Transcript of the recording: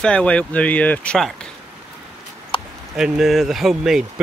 Fair way up the track, and the homemade.